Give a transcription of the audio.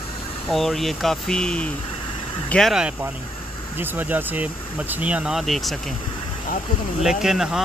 और ये काफ़ी गहरा है पानी, जिस वजह से मछलियाँ ना देख सकें। लेकिन हाँ।